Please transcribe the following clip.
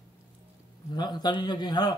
Nga, ang tanin nyo din ha.